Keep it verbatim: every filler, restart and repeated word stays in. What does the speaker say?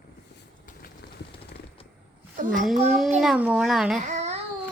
നല്ല മോളാണ്.